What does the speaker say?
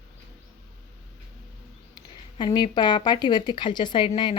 आणि मी पाठीवरती खालच्या साईडनं आहे ना.